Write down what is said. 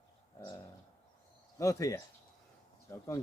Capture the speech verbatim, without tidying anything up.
어, 노트에 조금.